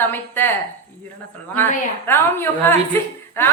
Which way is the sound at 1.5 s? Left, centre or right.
Centre.